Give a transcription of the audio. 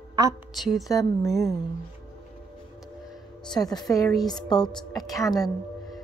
up to the moon. So the fairies built a cannon.